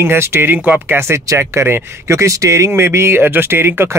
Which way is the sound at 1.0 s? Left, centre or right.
Right.